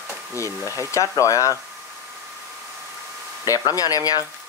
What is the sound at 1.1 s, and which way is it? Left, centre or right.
Speech, left.